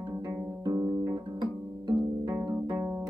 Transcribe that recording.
(no speech)